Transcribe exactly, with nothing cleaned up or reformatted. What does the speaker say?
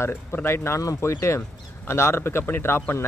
அப்புறம் ரைட் நானும் போயிட்டு அந்த ஆர்டர் பிக்கப் பண்ணி ட்ராப் பண்ணேன்.